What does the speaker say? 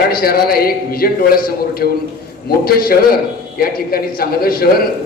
कराड शहराला एक विजन डोळ्यासमोर ठेवून मोठं शहर या ठिकाणी चांगलं शहर.